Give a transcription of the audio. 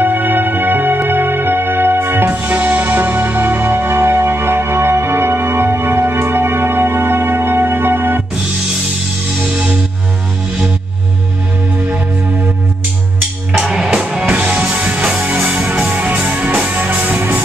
(no speech)